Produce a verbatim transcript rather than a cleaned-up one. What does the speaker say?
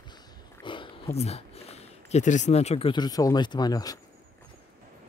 Getirisinden çok götürüsü olma ihtimali var.